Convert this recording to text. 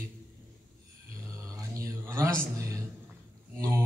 Они разные, но.